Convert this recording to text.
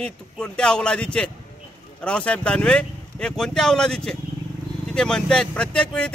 कोणत्या अवलादीचे रावसाहेब दानवे हे कोणत्या अवलादीचे तिथे म्हणतायत प्रत्येक वेळी.